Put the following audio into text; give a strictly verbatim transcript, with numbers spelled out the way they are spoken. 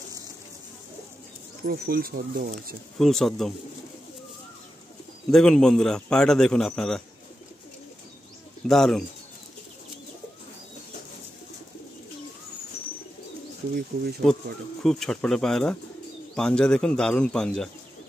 পুরো ফুল সদ্যম আছে। ফুল সদ্যম। দেখুন বন্ধুরা, পায়রাটা দেখুন আপনারা, দারুণ, খুবই খুবই ছটফটে, খুব ছটফটে পায়রা। পাঞ্জা দেখুন, দারুণ পাঞ্জা।